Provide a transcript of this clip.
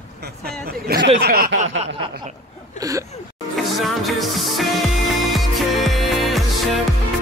사야 되겠다. 'Cause I'm just a sinking ship.